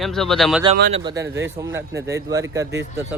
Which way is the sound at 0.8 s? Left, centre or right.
Right.